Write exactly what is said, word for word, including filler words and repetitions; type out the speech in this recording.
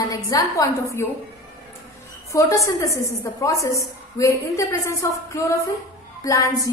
An exam point of view, photosynthesis is the process where in the presence of chlorophyll, plants